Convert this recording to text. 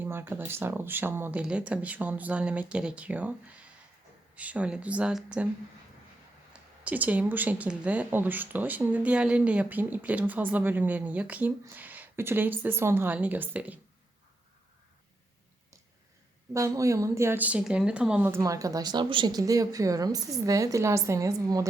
Arkadaşlar oluşan modeli tabii şu an düzenlemek gerekiyor. Şöyle düzelttim. Çiçeğim bu şekilde oluştu. Şimdi diğerlerini de yapayım. İplerin fazla bölümlerini yakayım. Ütüleyip size son halini göstereyim. Ben oyamın diğer çiçeklerini de tamamladım arkadaşlar. Bu şekilde yapıyorum. Siz de dilerseniz bu modeli